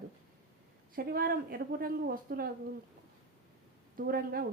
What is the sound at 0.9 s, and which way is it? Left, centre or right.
Speech, right.